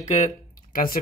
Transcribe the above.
Construct.